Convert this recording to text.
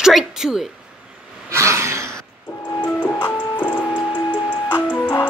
Straight to it.